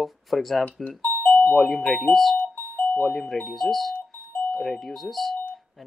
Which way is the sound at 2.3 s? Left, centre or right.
Left.